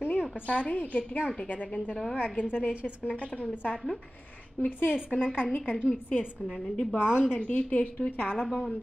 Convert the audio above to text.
ఒకసారి గట్టిగా ఉంటాయి కదా గింజలు, ఆ గింజలు వేసేసుకున్నాక 2 సార్లు మిక్సీ వేసుకున్నాక అన్నీ కలిపి మిక్సీ వేసుకున్నానండి. బాగుందండి టేస్ట్, చాలా బాగుంది.